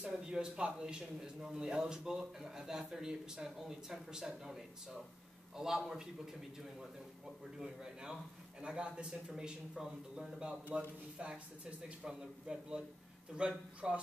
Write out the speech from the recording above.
Of the U.S. population is normally eligible, and at that 38%, only 10% donate. So a lot more people can be doing what we're doing right now. And I got this information from the Learn About Blood and Facts statistics from the Red Cross.